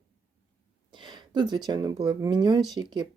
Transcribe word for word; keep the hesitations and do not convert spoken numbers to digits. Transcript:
Тут, звичайно, були міньйончики.